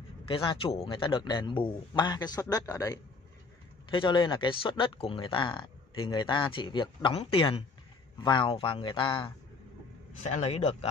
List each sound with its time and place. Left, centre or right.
0.3 s a man's voice: centre